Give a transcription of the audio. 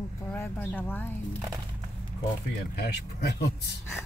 Forever the line. Coffee and hash browns.